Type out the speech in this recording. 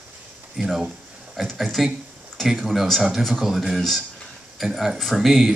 You know, I think Keiko knows how difficult it is. And for me,